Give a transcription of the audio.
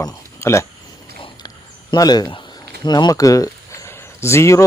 ആണ് അല്ലേ? എന്നാൽ നമുക്ക് 0.